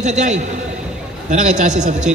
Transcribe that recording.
Sa Jai. Tara kay Chassis sa.